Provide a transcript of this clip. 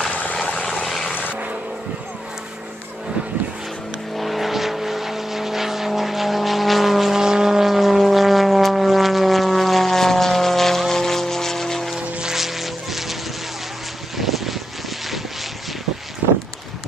(no speech)